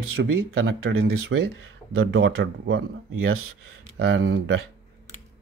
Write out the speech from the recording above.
To be connected in this way, the dotted one, yes, and.